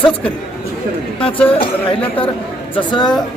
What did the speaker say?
असंच करील. शिक्षणाचं राहिलं तर जसं.